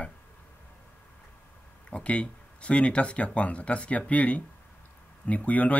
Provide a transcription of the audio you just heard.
Okay, so hii ni task ya kwanza. Task ya pili ni kuiondoa.